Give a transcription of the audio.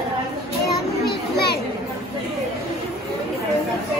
Milkmaid.